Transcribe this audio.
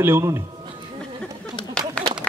ल्याउनु नि।